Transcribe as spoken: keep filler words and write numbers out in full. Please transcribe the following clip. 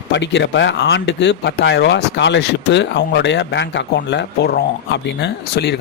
படிக்கிறப்ப ஆண்டுக்கு பத்தாயிரரூவா ஸ்காலர்ஷிப்பு அவங்களுடைய பேங்க் அக்கௌண்ட்டில் போடுறோம் அப்படின்னு சொல்லியிருக்காங்க.